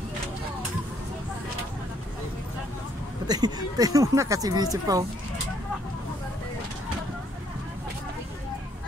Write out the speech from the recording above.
Pati muna kasi busy pa, oh.